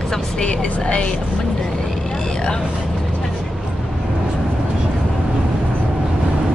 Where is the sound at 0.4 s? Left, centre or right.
Left.